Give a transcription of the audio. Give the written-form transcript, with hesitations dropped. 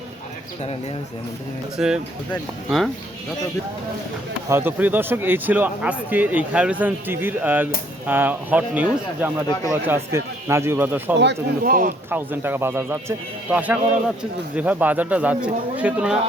হ্যাঁ হয়তো প্রিয় দর্শক, এই ছিল আজকে এই খায়রুল ইসলাম টিভির হট নিউজ, যে আমরা দেখতে পাচ্ছি আজকে নাজির বাজার সর্বোচ্চ কিন্তু 4000 টাকা বাজার যাচ্ছে। তো আশা করা যাচ্ছে যে যেভাবে বাজারটা যাচ্ছে সে তুলনায়।